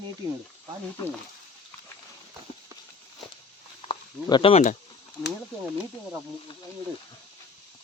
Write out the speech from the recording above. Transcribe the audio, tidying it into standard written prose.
നീട്ടി ഇങ്ങോട്ട്, ആ നീട്ടി ഇങ്ങോട്ട്. വെട്ടം വേണ്ടേ? നീളത്തി അങ്ങ് നീട്ടി അങ്ങോട്ട്. അങ്ങോട്ട്.